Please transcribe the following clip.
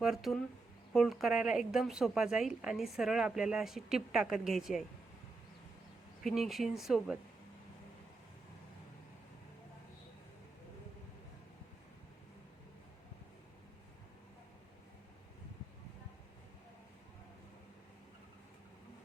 वरतून फोल्ड करायला एकदम सोपा जाईल आणि सरळ आपल्याला अशी टिप टाकत घ्यायची आहे फिनिशिंग सोबत.